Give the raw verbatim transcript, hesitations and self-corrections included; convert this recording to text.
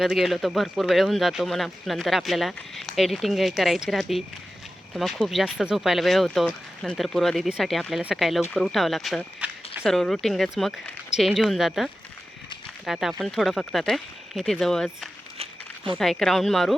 गेलो तर भरपूर वेळ होऊन जातो, मग नंतर आपल्याला एडिटिंग करायची राहती, तर मग खूप जास्त झोपायला वेळ होतो. नंतर पूर्वादिदीसाठी आपल्याला सकाळी लवकर उठावं लागतं. सर्व रुटीनच मग चेंज होऊन जातं. तर आता आपण थोडं फक्त आता इथे जवळच मोठा एक राऊंड मारू.